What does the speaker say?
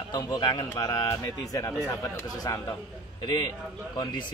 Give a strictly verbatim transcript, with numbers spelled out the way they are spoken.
Tombo kangen para netizen atau Iya. sahabat Oke Susanto. Jadi kondisi